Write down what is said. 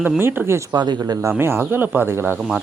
அந்த metre gauge பாதைகள் எல்லாமே அகல பாதைகளாக.